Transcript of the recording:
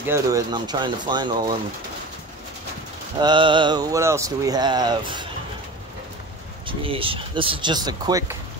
Go to it, and I'm trying to find all of them. What else do we have? Jeez, this is just a quick.